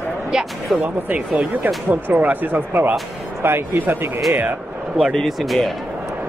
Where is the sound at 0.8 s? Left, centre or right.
Right.